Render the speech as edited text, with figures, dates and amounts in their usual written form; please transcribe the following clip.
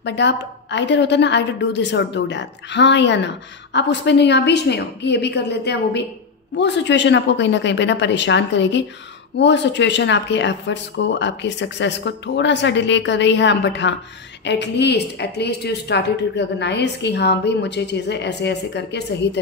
But आप either होता है ना, either do this or do that, हाँ या ना, आप उस पर नहीं, आप बीच में हो कि ये भी कर लेते हैं वो भी, वो सिचुएशन आपको कहीं ना कहीं पे ना परेशान करेगी। वो सिचुएशन आपके एफर्ट्स को, आपकी सक्सेस को थोड़ा सा डिले कर रही है। बट हाँ, at least you started to recognize कि हाँ भाई मुझे चीज़ें ऐसे ऐसे करके सही।